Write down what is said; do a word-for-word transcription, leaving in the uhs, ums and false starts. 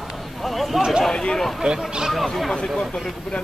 Lucho Caballero. ¿Qué? Un pase corto, recupera.